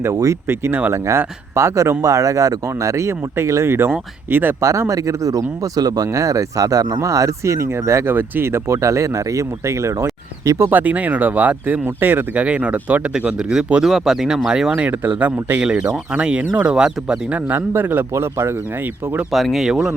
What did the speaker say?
இந்த ஒயிட் பெக்கினை வளங்க. பார்க்க ரொம்ப அழகாக இருக்கும். நிறைய முட்டைகளும் இடும். இதை பராமரிக்கிறதுக்கு ரொம்ப சுலபங்க. சாதாரணமாக அரிசியை நீங்கள் வேக வச்சு இதை போட்டாலே நிறைய முட்டைகளை இடும். இப்போ பார்த்தீங்கன்னா என்னோடய வாத்து முட்டையிறதுக்காக என்னோடய தோட்டத்துக்கு வந்திருக்குது. பொதுவாக பார்த்தீங்கன்னா மறைவான இடத்துல தான் முட்டைகளை இடும். ஆனால் என்னோடய வாத்து பார்த்தீங்கன்னா நண்பர்களை போல் பழகுங்க. இப்போ கூட பாருங்கள் எவ்வளோ